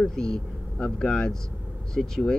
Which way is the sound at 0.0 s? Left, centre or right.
Centre.